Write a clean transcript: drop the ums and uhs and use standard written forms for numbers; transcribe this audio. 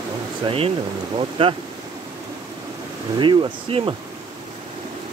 Vamos saindo, vamos voltar. Rio acima.